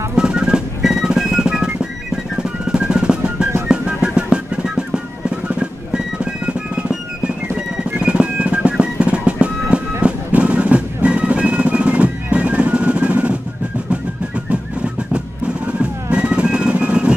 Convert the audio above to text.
(no speech)